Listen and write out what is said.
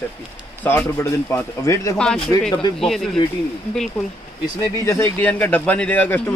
60 रुपए dozen, 5। Wait देखो, wait डब्बे बॉक्स में वेट ही नहीं है। बिल्कुल। इसमें भी जैसे एक डिजाइन का डब्बा नहीं देगा कस्टमर।